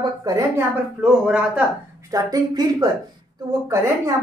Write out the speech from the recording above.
Current यहाँ पर flow हो रहा था स्टार्टिंग फील्ड पर, तो वो करंट यहाँ।